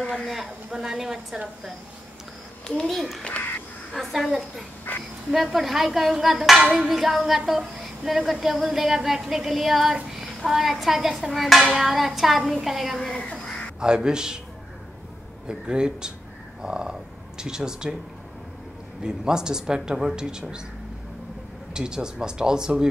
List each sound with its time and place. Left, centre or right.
0.1 s speech: centre
2.8 s speech: centre
4.9 s speech: left
5.3 s speech: centre
13.7 s speech: centre
15.4 s speech: centre
19.0 s speech: centre
21.7 s speech: centre